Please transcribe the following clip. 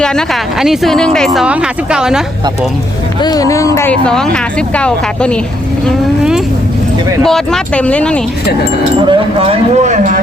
อนนะคะ อันนี้ซื้อหนึ่งได้สอง59เนาะ ครับผม ซื้อหนึ่งได้สอง59ค่ะ ตัวนี้ โบดมาเต็มเลยเนาะนี่ ผู้ใดขายห้วยหา